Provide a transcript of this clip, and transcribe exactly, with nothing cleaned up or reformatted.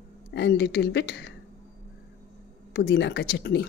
And little bit पुदीना का चटनी।